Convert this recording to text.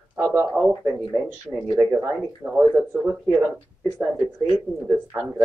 Aber auch wenn die Menschen in ihre gereinigten Häuser zurückkehren, ist ein Betreten des